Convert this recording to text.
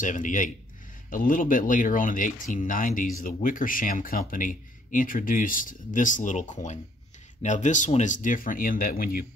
78. A little bit later on in the 1890s, the Wickersham Company introduced this little coin. Now this one is different in that when you